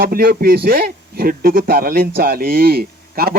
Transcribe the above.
WPC షెడ్డుకు తరలించాలి. కాబట్టి.